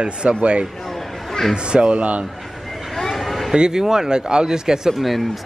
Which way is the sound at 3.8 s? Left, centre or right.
Centre.